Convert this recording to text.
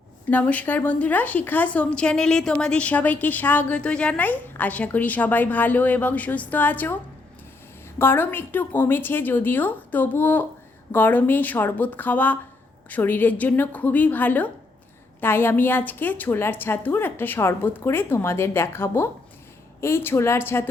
নমস্কার বন্ধুরা, শিখা সোম চ্যানেলে তোমাদের সবাইকে স্বাগত জানাই। আশা করি সবাই ভালো এবং সুস্থ আছো। গরম একটু কমেছে যদিও, তবুও গরমে শরবত খাওয়া শরীরের জন্য খুবই ভালো। তাই আমি আজকে ছোলার ছাতুর একটা শরবত করে তোমাদের দেখাবো। এই ছোলার ছাতু।